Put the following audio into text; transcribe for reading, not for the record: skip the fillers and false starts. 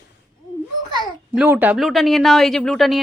ব্লুটা, ব্লুটা নিয়ে নাও, এই যে ব্লুটা নিয়ে।